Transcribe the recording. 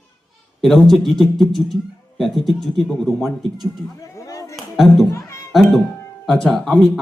এরা হচ্ছে ডিটেকটিভ জুটি, প্যাথেটিক জুটি এবং রোমান্টিক জুটি। একদম একদম। আচ্ছা, আমি।